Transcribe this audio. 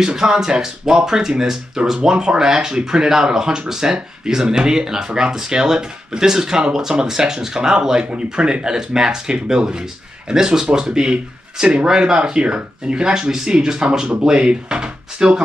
Some context, while printing this, there was one part I actually printed out at 100% because I'm an idiot and I forgot to scale it, but this is kind of what some of the sections come out like when you print it at its max capabilities. And this was supposed to be sitting right about here, and you can actually see just how much of the blade still comes.